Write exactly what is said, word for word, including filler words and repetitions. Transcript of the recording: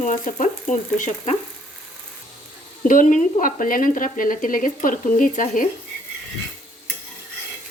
असं पण उलटू शकता. दोन मिनिट वापरल्यानंतर आपल्याला ते लगेच परतून घ्यायचं आहे.